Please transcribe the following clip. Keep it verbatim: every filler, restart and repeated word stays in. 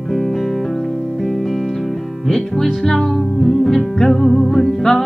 It was long ago and far.